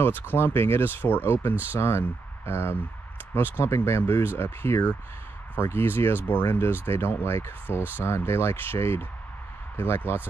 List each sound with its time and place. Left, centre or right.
0.3 s speech: left
1.5 s speech: right
1.8 s speech: left